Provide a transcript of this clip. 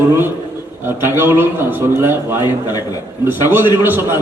ஒரு தகவலும் நான் சொல்ல வாயும் திறக்கல. இந்த சகோதரி கூட சொன்னாங்க.